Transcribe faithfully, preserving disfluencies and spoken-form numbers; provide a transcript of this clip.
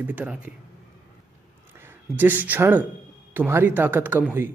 भी तरह की। जिस क्षण तुम्हारी ताकत कम हुई।